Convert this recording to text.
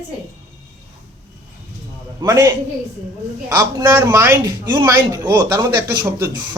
মানে আপনার mind, your mind, ও তার মধ্যে একটা শব্দ।